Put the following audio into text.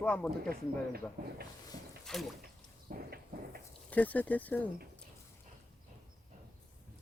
또 한번 넣겠습니다, 여기다. 아이고. 됐어, 됐어.